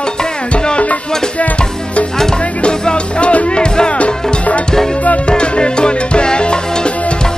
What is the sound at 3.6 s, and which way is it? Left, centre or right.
Music, left.